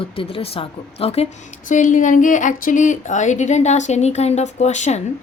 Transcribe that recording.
ಗೊತ್ತಿದ್ರೆ ಸಾಕು. Okay, so ಇಲ್ಲಿ ನನಗೆ actually I didn't ask any kind of question.